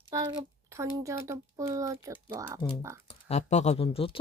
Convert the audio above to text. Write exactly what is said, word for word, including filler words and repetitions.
아빠가 던져도 불러줘도 아빠. 응. 아빠가 던졌어?